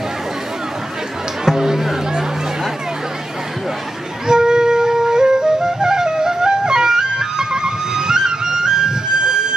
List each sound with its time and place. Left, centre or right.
1.4 s music: centre
4.3 s flute: right
5.8 s music: right